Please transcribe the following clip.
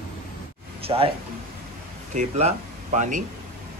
चाय, थेपला, पानी।